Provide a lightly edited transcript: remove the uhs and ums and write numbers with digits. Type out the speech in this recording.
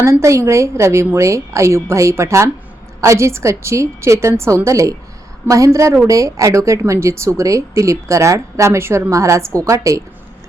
अनंत इंगळे, रवी मुळे, अयुबभाई पठाण, अजिज कच्ची, चेतन सौंदले, महेंद्र रोडे, ॲडव्होकेट मंजित सुगरे, दिलीप कराड, रामेश्वर महाराज कोकाटे.